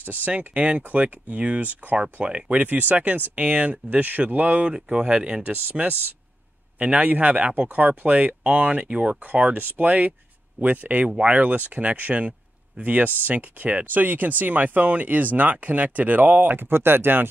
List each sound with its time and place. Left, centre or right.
0.0 s speech: right
4.7 s speech: centre
5.5 s speech: right
6.8 s speech: right